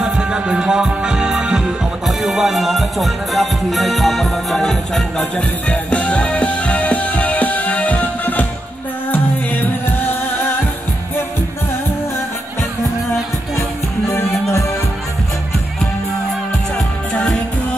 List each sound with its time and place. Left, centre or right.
0.0 s music: centre
5.7 s music: left
9.1 s music: left